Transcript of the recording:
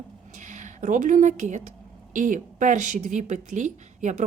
Роблю накид, і перші дві петлі я